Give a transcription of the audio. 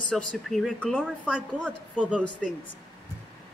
Yourself superior. Glorify God for those things.